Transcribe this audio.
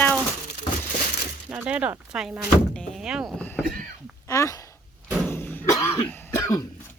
เราได้หลอดไฟมาหมดแล้ว อ่ะ